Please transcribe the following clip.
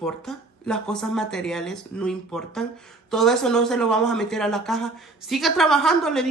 Importa, las cosas materiales no importan. Todo eso no se lo vamos a meter a la caja. Siga trabajando, le.